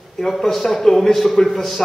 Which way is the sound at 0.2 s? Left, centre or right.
Centre.